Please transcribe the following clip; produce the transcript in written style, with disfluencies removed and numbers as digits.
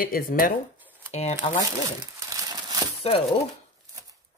It is metal, and I like living. So